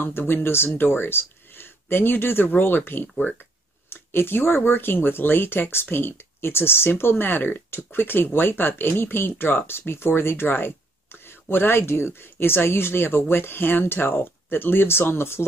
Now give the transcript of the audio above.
The windows and doors. Then you do the roller paint work. If you are working with latex paint, it's a simple matter to quickly wipe up any paint drops before they dry. What I do is I usually have a wet hand towel that lives on the floor.